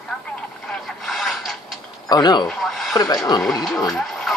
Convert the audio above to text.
Oh no, put it back on. What are you doing?